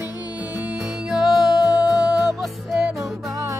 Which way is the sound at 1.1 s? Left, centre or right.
Centre.